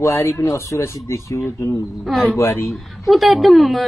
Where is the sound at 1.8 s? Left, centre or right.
Centre.